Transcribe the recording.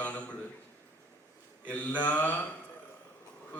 കാണുമ്പോൾ എല്ലാ.